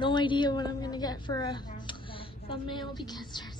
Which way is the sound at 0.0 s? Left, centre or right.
Centre.